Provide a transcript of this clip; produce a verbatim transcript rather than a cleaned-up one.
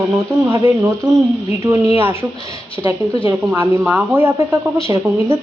নতুনভাবে নতুন ভিডিও নিয়ে আসুক, সেটা কিন্তু যেরকম আমি মা হয়ে অপেক্ষা করবো, সেরকম কিন্তু।